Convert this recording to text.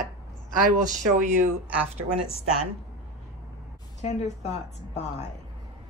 I will show you after when it's done. Tender Thoughts by.